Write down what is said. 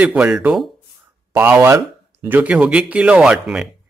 Equal to power जो कि होगी किलोवाट में।